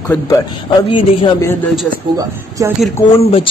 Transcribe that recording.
खुद पर। अब ये देखना बेहद दिलचस्प होगा कि आखिर कौन बचे।